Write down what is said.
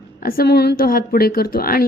असं म्हणून तो हात पुढे करतो आणि.